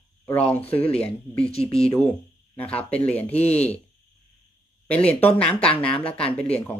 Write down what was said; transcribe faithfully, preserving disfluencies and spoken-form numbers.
ลองซื้อเหรียญ บี จี บี ดูนะครับ เป็นเหรียญที่ เป็นเหรียญต้นน้ำกลางน้ำละกันเป็นเหรียญของ